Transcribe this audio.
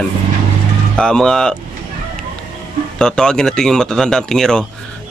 Mga tatawagin natin yung matatandang tingero.